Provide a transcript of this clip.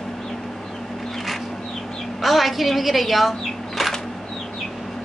Oh, I can't even get it, y'all.